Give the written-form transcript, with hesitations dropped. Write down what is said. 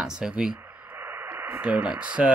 So if we go like so.